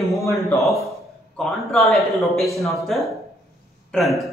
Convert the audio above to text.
Movement of contralateral rotation of the trunk.